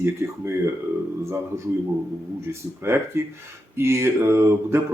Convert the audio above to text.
Яких ми заангажуємо в участі в проєкті, і буде.